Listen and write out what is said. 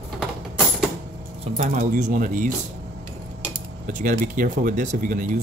Sometime I'll use one of these, but you got to be careful with this if you're going to use.